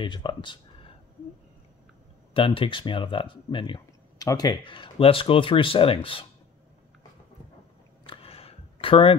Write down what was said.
Page of buttons. Done takes me out of that menu. Okay, let's go through settings. Current.